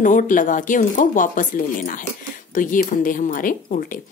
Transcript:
Note लगा के उनको वापस ले लेना है। तो ये फंदे हमारे उल्टे।